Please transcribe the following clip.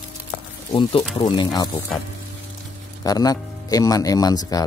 untuk pruning alpukat, karena eman-eman sekali.